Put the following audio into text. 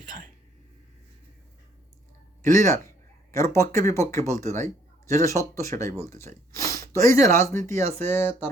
খায়। ক্লিয়ার? কারো পক্ষে বিপক্ষে বলতে নাই, যেটা সত্য সেটাই বলতে চাই। তো এই যে রাজনীতি আছে, তার।